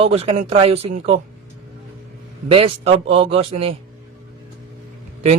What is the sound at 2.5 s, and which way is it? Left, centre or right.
Speech, right.